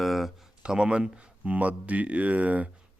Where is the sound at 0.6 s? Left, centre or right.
Centre.